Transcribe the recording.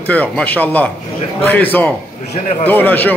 ما شاء الله, présent dans la journée.